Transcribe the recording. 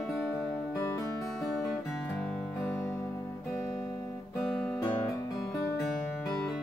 (no speech)